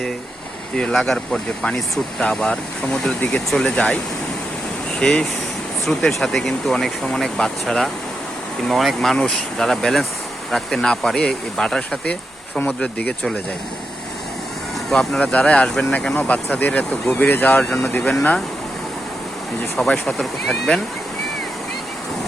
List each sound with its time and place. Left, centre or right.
0.8 s speech: centre
14.8 s speech: centre
15.2 s speech: centre
18.0 s speech: centre
19.9 s speech: centre